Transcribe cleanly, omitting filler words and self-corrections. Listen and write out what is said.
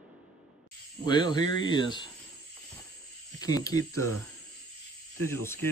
Well, here he is. I can't keep the digital scale.